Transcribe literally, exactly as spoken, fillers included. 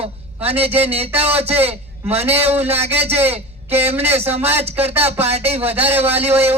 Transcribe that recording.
અને જે નેતાઓ છે, મને એવું લાગે છે કે એમને સમાજ કરતા પાર્ટી વધારે વાલી હોય એવું.